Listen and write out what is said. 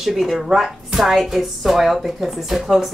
Should be the right side is soil because it's the closest.